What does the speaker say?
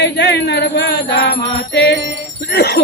जय नर्मदा माते.